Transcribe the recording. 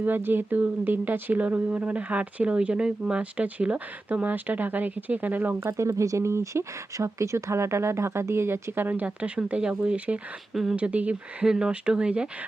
রবিবার যেহেতু দিনটা ছিল, রবিবার মানে হাট ছিল, ওই জন্যই মাছটা ছিল। তো মাছটা ঢাকা রেখেছি। এখানে লঙ্কা তেল ভেজে নিয়েছি। সব কিছু থালা টালা ঢাকা দিয়ে যাচ্ছি, কারণ যাত্রা শুনতে যাবো, এসে যদি নষ্ট হয়ে যায়।